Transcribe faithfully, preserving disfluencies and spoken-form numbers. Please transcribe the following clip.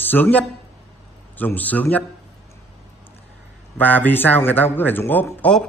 Sướng nhất, dùng sướng nhất. Và vì sao người ta cứ phải dùng ốp? Ốp.